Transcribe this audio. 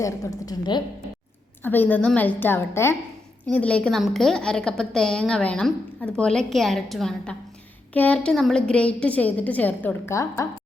ചേർത്ത് കൊടുത്തിട്ടുണ്ട്. അപ്പോൾ ഇതൊന്ന് മെൽറ്റ് ആവട്ടെ. ഇനി ഇതിലേക്ക് നമുക്ക് അര കപ്പ് തേങ്ങ വേണം, അതുപോലെ ക്യാരറ്റ് വേണം കേട്ടോ. ക്യാരറ്റ് നമ്മൾ ഗ്രേറ്റ് ചെയ്തിട്ട് ചേർത്ത് കൊടുക്കുക.